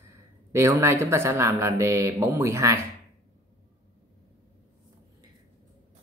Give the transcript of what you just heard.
Đề hôm nay chúng ta sẽ làm là đề 42.